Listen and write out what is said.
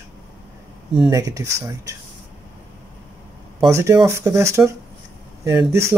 negative side, positive of capacitor, and this